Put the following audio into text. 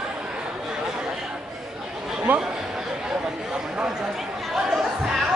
Đúng không?